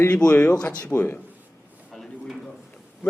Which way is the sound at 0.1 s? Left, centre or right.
Centre.